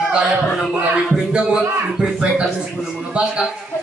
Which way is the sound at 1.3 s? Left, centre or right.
Centre.